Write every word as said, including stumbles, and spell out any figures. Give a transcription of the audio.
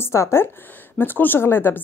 مستطيل، ما تكونش غليظة.